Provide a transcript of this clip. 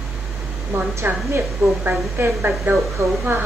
Món tráng miệng gồm bánh kem bạch đậu khấu hoa.